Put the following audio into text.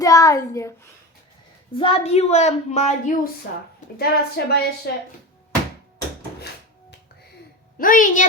Idealnie. Zabiłem Mariusa. I teraz trzeba jeszcze. No i nie.